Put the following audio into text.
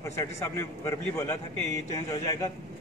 और सेक्रेटरी साहब ने वर्बली बोला था कि ये चेंज हो जाएगा।